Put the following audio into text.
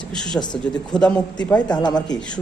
সুস্বাস্থ্য। যদি ক্ষুধা মুক্তি পাই তাহলে আমার কি?